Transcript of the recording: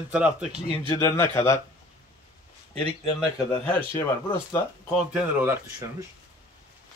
Taraftaki incirlerine kadar, eriklerine kadar her şey var. Burası da konteyner olarak düşünülmüş.